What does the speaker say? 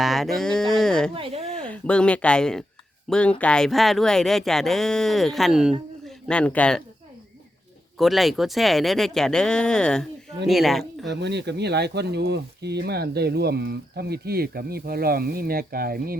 เด้อ เบิ่งแม่ไก่ เบิ่งไก่ผ้าด้วยเด้อจ้าเด้อขั้น นั่นก็ กดไลค์กดแชร์เด้อเด้อจ้าเด้อ นี่แหละ เออมื้อนี้ก็มีหลายคนอยู่ที่มาได้ร่วมทำพิธีกับมีพ่อรองมีแม่กายมี